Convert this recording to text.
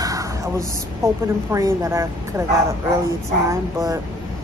I was hoping and praying that I could have got an earlier time, but